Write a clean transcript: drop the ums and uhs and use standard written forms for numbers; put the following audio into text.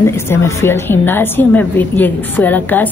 Me fui al gimnasio, fui a la casa.